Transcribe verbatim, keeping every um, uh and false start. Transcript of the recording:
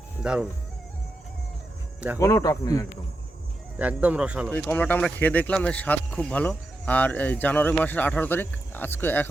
দারুণ, দেখো। কোনো টক নেই একদম। একদম রসালো। এই কমলাটা আমরা খেয়ে দেখলাম, এর স্বাদ খুব ভালো। আর এই জানুয়ারি মাসের আঠারো তারিখ আজকে এখন।